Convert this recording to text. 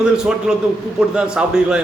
முதல் சோற்றில் வந்து உப்பு போட்டு தான் சாப்பிடுவீர்களா?